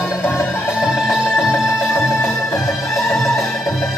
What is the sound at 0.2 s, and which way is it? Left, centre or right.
Music, left.